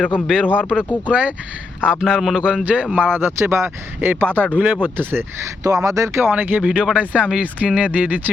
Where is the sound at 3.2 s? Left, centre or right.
Right.